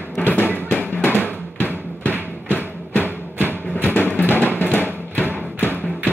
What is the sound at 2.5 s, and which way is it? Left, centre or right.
Music, left.